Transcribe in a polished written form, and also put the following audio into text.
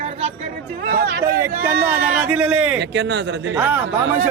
फक्त 91,000ला दिलेले. 91,000 दिले. हा, बामण.